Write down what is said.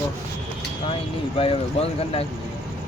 કાંઈ નહીં ભાઈ, હવે બંધ કરી નાખ્યું છે.